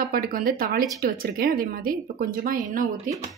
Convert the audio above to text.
சாப்பாடுக்கு வந்து தாளிச்சிட்டு வச்சுருக்கேன். அதே மாதிரி இப்போ கொஞ்சமாக எண்ணெய் ஊற்றி.